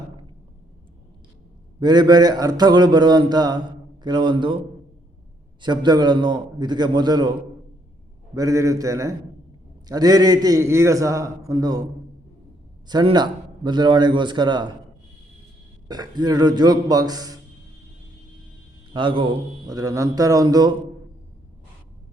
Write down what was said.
ಬೇರೆ ಬೇರೆ ಅರ್ಥಗಳು ಬರುವಂಥ ಕೆಲವೊಂದು ಶಬ್ದಗಳನ್ನು ಇದಕ್ಕೆ ಮೊದಲು ಬರೆದಿರುತ್ತೇನೆ. ಅದೇ ರೀತಿ ಈಗ ಸಹ ಒಂದು ಸಣ್ಣ ಬದಲಾವಣೆಗೋಸ್ಕರ ಎರಡು ಜೋಕ್ ಬಾಕ್ಸ್ ಹಾಗೂ ಅದರ ನಂತರ ಒಂದು.